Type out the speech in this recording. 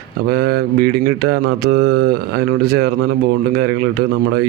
അപ്പോൾ ബീഡിങ് ഇട്ട് അതിനകത്ത് അതിനോട് ചേർന്ന് തന്നെ ബോണ്ടും കാര്യങ്ങളും ഇട്ട് നമ്മുടെ.